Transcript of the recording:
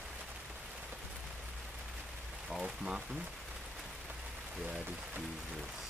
Aufmachen werde ich dieses.